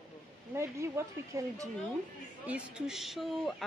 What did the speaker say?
Maybe what we can do is to show